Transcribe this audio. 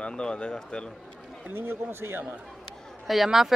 Fernando Valdés Gastelo. ¿El niño cómo se llama? Se llama.